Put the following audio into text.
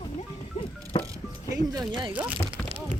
개인전이야 이거?